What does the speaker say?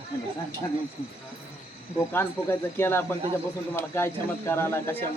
तो कान फुकायचा केला, पण त्याच्यापासून तुम्हाला काय चमत्कार आला, कशा?